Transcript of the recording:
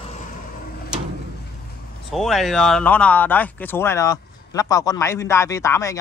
Số này nó là đây, cái số này là lắp vào con máy Hyundai V8 này anh.